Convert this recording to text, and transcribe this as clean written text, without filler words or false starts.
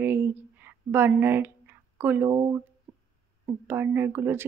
এই বার্নারগুলো যে।